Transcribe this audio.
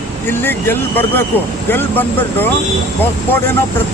ಇಲ್ಲಿ ಗೆಲ್ ಬರಬೇಕು. ಗೆಲ್ ಬಂದ್ಬಿಟ್ಟು ವಕ್ಫ್ ಬೋರ್ಡ್ ಏನೋ.